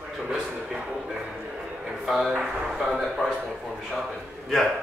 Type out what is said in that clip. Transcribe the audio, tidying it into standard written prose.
To listen to people and find that price point for them to shop in. Yeah.